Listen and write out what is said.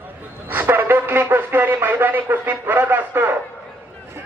स्पर्धेतली कुस्ती आणि मैदानी कुस्तीत फरक असतो.